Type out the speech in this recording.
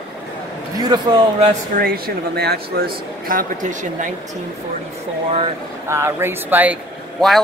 Beautiful restoration of a Matchless Competition 1944 race bike. While